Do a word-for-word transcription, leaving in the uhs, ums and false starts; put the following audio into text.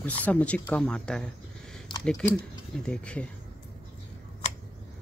गुस्सा मुझे कम आता है, लेकिन ये देखिए।